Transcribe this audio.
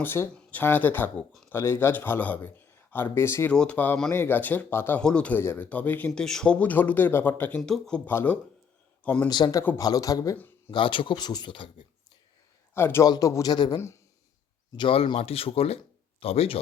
অংশে ছায়াতে থাকুক, তাহলে এই গাছ ভালো হবে। আর বেশি রোদ পাওয়া মানে এই গাছের পাতা হলুদ হয়ে যাবে। তবেই কিন্তু এই সবুজ হলুদের ব্যাপারটা কিন্তু খুব ভালো, কম্বিনেশানটা খুব ভালো থাকবে, গাছও খুব সুস্থ থাকবে। আর জল তো বুঝে দেবেন, জল মাটি শুকোলে তবেই জল।